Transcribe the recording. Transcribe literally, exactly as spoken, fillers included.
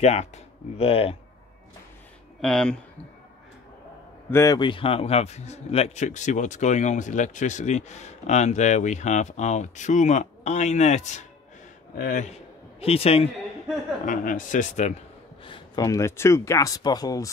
Gap there. Um, there we, ha we have electric, see what's going on with electricity, and there we have our Truma iNet uh, heating uh, system from the two gas bottles.